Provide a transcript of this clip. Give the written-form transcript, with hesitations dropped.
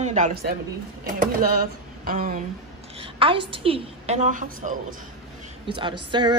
Only $1.70, and we love iced tea in our household. Use all the syrup.